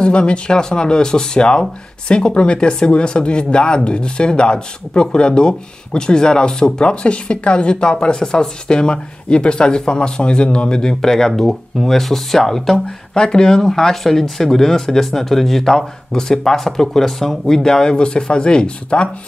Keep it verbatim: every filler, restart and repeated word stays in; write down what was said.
Exclusivamente relacionado ao eSocial, sem comprometer a segurança dos dados, dos seus dados. O procurador utilizará o seu próprio certificado digital para acessar o sistema e prestar as informações em nome do empregador no eSocial. Então, vai criando um rastro ali de segurança, de assinatura digital, você passa a procuração, o ideal é você fazer isso, tá?